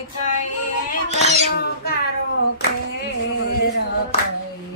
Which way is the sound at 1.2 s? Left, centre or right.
Right.